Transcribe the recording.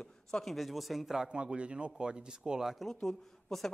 Só que em vez de você entrar com agulha de Nocor e descolar aquilo tudo, você